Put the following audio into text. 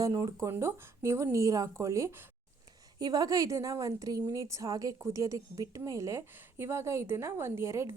ನೋಡಿಕೊಂಡು ನೀವು ನೀರು ಹಾಕ್ಕೊಳ್ಳಿ. ಇವಾಗ ಇದನ್ನು ಒಂದು 3 ಮಿನಿಟ್ಸ್ ಹಾಗೆ ಕುದಿಯೋದಕ್ಕೆ ಬಿಟ್ಟ ಮೇಲೆ ಇವಾಗ ಇದನ್ನು ಒಂದು 2.